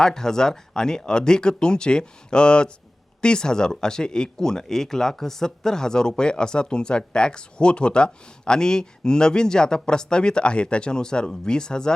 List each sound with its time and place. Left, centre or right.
0.0 s speech: centre